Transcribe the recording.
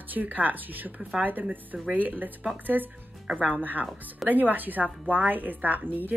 Two cats, you should provide them with 3 litter boxes around the house. But then you ask yourself, why is that needed?